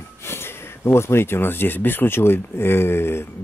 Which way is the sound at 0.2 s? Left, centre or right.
Left.